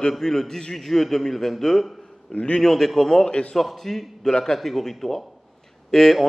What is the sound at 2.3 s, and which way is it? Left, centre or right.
Speech, left.